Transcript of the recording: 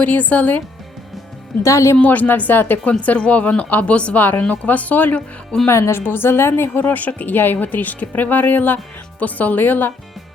Порізали. Далі можна взяти консервовану або зварену квасолю. У мене ж був зелений горошок, я його трішки приварила, посолила.